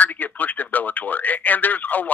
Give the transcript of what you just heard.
To get pushed in Bellator. And there's a lot.